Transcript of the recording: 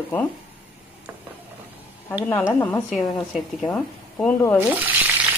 இருக்கும். அதனால நம்ம சீரகம் சேர்த்திக்கிறோம். பூண்டு ஒரு